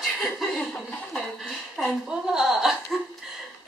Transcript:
And voila!